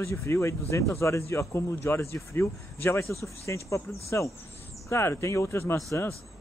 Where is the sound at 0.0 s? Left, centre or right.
Left.